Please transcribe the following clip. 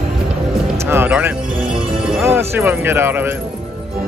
Oh, darn it. Well, let's see what we can get out of it.